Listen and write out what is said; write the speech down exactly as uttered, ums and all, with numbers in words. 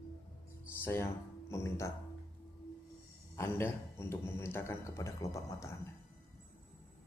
Saya meminta Anda untuk memerintahkan kepada kelopak mata Anda.